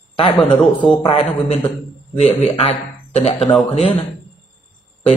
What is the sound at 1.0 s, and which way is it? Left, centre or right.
A man's voice, left.